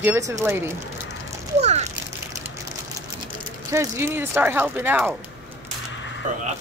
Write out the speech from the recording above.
Give it to the lady. Why? Because you need to start helping out.